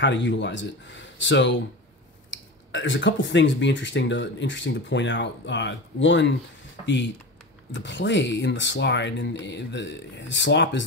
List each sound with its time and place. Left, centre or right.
0.0 s speech: left
7.7 s speech: left